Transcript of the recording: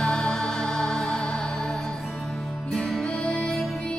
You make me.